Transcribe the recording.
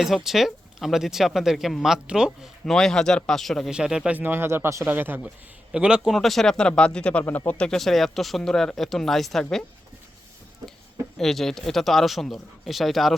হচ্ছে আমরা দিচ্ছি আপনাদেরকে মাত্র 9500 টাকা। এই শাড়িটার প্রাইস 9500 টাকায় থাকবে। এগুলো কোনোটা শাড়ি আপনারা বাদ দিতে পারবেন না, প্রত্যেকটা শাড়ি এত সুন্দর আর এত নাইস থাকবে। এই যে এটা তো আরও সুন্দর, এই শাড়িটা আরও।